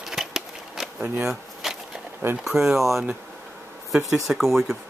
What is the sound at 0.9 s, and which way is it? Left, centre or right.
Speech, right.